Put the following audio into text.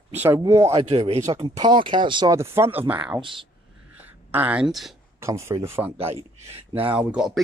So what I do is I can park outside the front of my house and come through the front gate. Now we've got a big